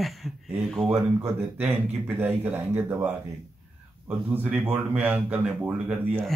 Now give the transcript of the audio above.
एक ओवर इनको देते हैं, इनकी पिटाई कराएंगे दबा के। और दूसरी बोल्ड में अंकल ने बोल्ड कर दिया।